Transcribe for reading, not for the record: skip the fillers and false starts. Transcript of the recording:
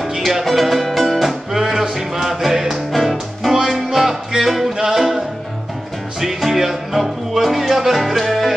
Psiquiatra, pero si madre no hay más que una, sillas no puede haber tres.